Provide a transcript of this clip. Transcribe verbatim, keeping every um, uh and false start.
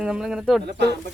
നമ്മളിങ്ങനെ തൊട്ടു.